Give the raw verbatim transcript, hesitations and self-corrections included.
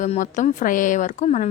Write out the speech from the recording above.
మొత్తం ఫ్రై అయ్యే వరకు మనం.